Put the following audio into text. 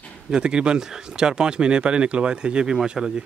जो तकरीबन 4-5 महीने पहले निकलवाए थे, ये भी माशाल्लाह जी।